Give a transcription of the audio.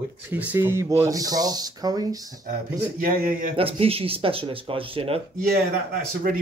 PC was Hobbycraft. Curry's? PC, yeah. That's PC specialist, guys, you know. Yeah, that's a ready.